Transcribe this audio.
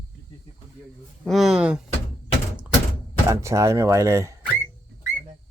การใช้ไม่ไหวเลย